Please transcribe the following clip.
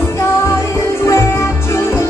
Start is where I drew the